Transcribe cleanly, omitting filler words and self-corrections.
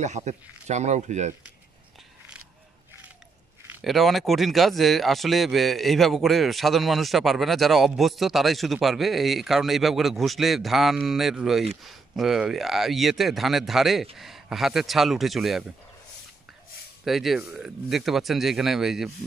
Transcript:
হাতের চামড়া উঠে যায়। এটা অনেক কঠিন কাজ যে আসলে এইভাবে করে সাধারণ মানুষরা পারবে না, যারা অভ্যস্ত তারাই শুধু পারবে। এই কারণ এইভাবে করে ঘষলে ধানের ওই ইয়েতে, ধানের ধারে হাতের ছাল উঠে চলে যাবে। তো এই যে দেখতে পাচ্ছেন যে এখানে এই যে।